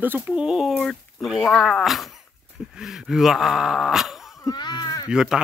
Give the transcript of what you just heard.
The support! Wow! Wow! You're